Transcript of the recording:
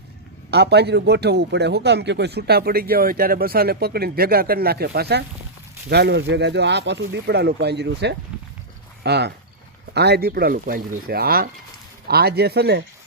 આ પાંજરું ગોઠવવું પડે. શું કામ કે કોઈ છૂટા પડી ગયા હોય ત્યારે બસાને પકડીને ભેગા કરી નાખે પાછા જાનવર ભેગા. જો આ પાછું દીપડાનું પાંજરું છે. હા, આ દીપડાનું પાંજરું છે. આ જે છે ને.